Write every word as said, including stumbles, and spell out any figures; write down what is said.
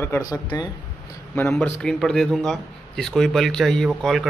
कर सकते हैं। मैं नंबर स्क्रीन पर दे दूंगा, जिसको भी बल्क चाहिए वो कॉल कर।